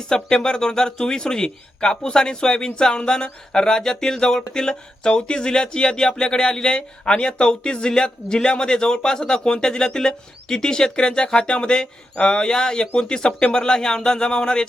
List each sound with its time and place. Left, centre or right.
0.1 s speech: centre